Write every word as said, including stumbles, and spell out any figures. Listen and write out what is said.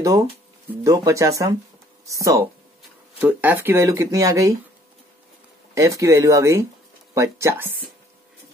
दो, दो पचासम सौ। तो एफ की वैल्यू कितनी आ गई, एफ की वैल्यू आ गई पचास।